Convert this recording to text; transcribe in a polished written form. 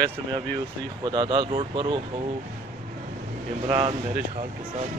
वैसे मैं अभी उसी खुदादाद रोड पर हूँ, इमरान मैरिज हॉल के साथ।